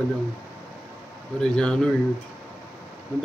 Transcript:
परेशान होई उठी।